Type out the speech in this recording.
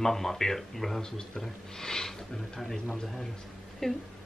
Mum might be at rehearsals today, and apparently his mum's a hairdresser. Who?